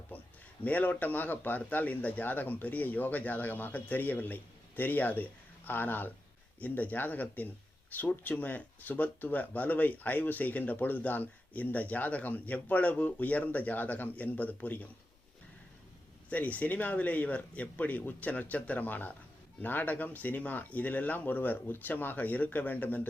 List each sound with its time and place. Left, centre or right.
0.1 s a sound: left
0.6 s speech: left
16.3 s speech: left